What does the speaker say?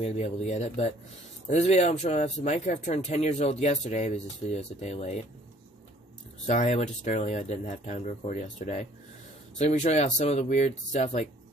Going to be able to get it, but in this video I'm showing off some Minecraft turned 10 years old yesterday, because this video is a day late. Sorry, I went to Sterling, I didn't have time to record yesterday. So I'm going to be showing off some of the weird stuff, like